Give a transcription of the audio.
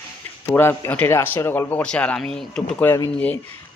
তো ওরা হেঁটে হেঁটে আসছে, ওরা গল্প করছে, আর আমি টুকটুক করে আমি নিজে।